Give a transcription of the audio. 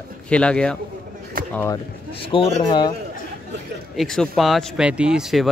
खेला गया और स्कोर रहा 105-35 फेवर।